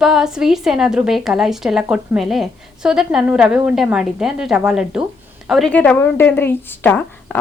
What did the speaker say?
Sweets ಏನಾದರೂ ಬೇಕಲ್ಲ ಇಷ್ಟೆಲ್ಲ ಕೊಟ್ಟ ಮೇಲೆ. ಸೊ that ನಾನು ರವೆ ಉಂಡೆ ಮಾಡಿದ್ದೆ, ಅಂದರೆ ರವಾ ಲಡ್ಡು. ಅವರಿಗೆ ರವೆ ಉಂಡೆ ಅಂದರೆ ಇಷ್ಟ.